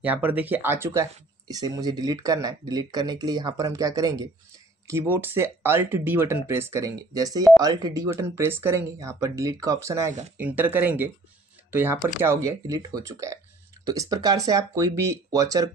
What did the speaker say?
यहाँ पर देखिए आ चुका है। इसे मुझे डिलीट करना है। डिलीट करने के लिए यहाँ पर हम क्या करेंगे, कीबोर्ड से Alt D button press करेंगे। जैसे ही Alt D button press करेंगे यहाँ पर डिलीट का ऑप्शन आएगा, इंटर करेंगे तो यहाँ पर क्या हो गया, डिलीट हो चुका है। तो इस प्रकार से आप कोई भी वॉचर।